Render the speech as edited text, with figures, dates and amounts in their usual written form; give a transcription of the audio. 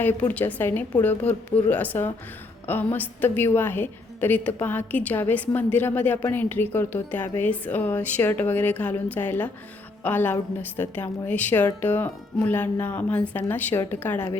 आहे पुढच्या साईडने. पुढं भरपूर असं मस्त व्ह्यू आहे. तर इथं पहा की ज्यावेळेस मंदिरामध्ये आपण एंट्री करतो त्यावेळेस शर्ट वगैरे घालून जायला अलाउड नसतं, त्यामुळे शर्ट मुलांना माणसांना शर्ट काढावे.